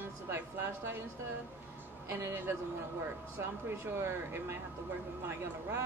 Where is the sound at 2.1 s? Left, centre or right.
Right.